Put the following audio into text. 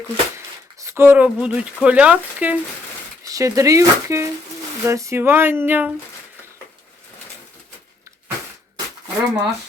Скоро будуть колядки, щедрівки, засівання. Ромашки.